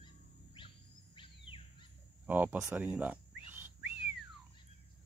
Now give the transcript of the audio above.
Ó o passarinho lá.